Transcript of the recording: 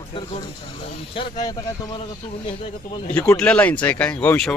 तर दोन विचार काय आता, काय तुम्हाला का सोडून न्यायचं आहे का तुम्हाला? ही कुठल्या लाईनचं आहे काय वंश?